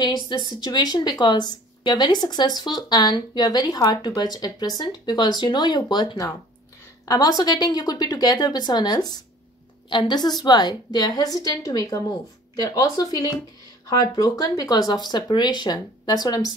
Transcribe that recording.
Change this situation because you are very successful and you are very hard to budge at present because you know your worth now. I'm also getting you could be together with someone else, and this is why they are hesitant to make a move. They're also feeling heartbroken because of separation. That's what I'm seeing.